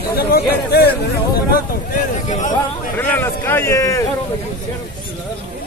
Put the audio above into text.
Arreglan las calles.